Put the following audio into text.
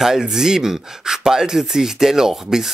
Teil 7 spaltet sich dennoch bis